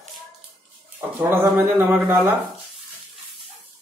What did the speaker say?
और थोड़ा सा मैंने नमक डाला।